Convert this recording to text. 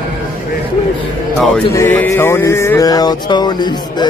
Oh yeah, Tony Snell, Tony Snell.